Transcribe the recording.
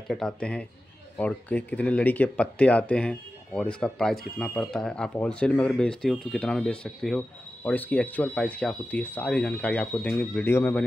Packet आते हैं और कितने लड़ी के पत्ते आते हैं और इसका प्राइस कितना पड़ता है, आप होलसेल में अगर बेचते हो तो कितना में बेच सकते हो और इसकी एक्चुअल प्राइस क्या होती है, सारी जानकारी आपको देंगे। वीडियो में बने।